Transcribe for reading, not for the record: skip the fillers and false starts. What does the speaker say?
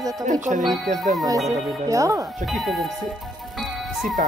Amikor már... Ez benne marad, ami benne. Ja? Csak ki fogom szipálni.